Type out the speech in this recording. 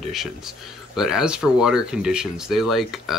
Conditions. But as for water conditions, they like